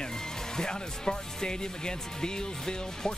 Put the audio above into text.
Down at Spartan Stadium against Bealsville.